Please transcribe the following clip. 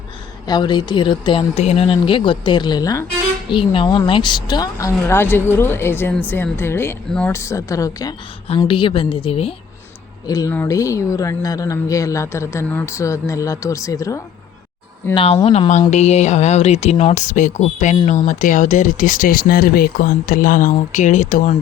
ಯಾವ ರೀತಿ ಇರುತ್ತೆ ಅಂತ ಏನೂ ನನಗೆ ಗೊತ್ತೇ ಇರಲಿಲ್ಲ. ಈಗ ನಾವು ನೆಕ್ಸ್ಟ್ ರಾಜಗುರು ಏಜೆನ್ಸಿ ಅಂಥೇಳಿ ನೋಟ್ಸ್ ತರೋಕೆ ಅಂಗಡಿಗೆ ಬಂದಿದ್ದೀವಿ. ಇಲ್ಲಿ ನೋಡಿ, ಇವರು ಅಣ್ಣರು ನಮಗೆ ಎಲ್ಲ ಥರದ ನೋಟ್ಸು ಅದನ್ನೆಲ್ಲ ತೋರಿಸಿದ್ರು. ನಾವು ನಮ್ಮ ಅಂಗಡಿಗೆ ಯಾವ್ಯಾವ ರೀತಿ ನೋಟ್ಸ್ ಬೇಕು, ಪೆನ್ನು ಮತ್ತು ಯಾವುದೇ ರೀತಿ ಸ್ಟೇಷ್ನರಿ ಬೇಕು ಅಂತೆಲ್ಲ ನಾವು ಕೇಳಿ ತೊಗೊಂಡು.